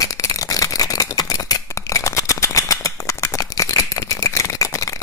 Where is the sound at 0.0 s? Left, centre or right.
Left.